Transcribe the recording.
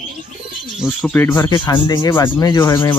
उसको पेट भर के खान देंगे, बाद में जो है मैं।